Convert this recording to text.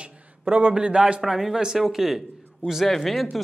Probabilidade para mim vai ser o quê? Os eventos.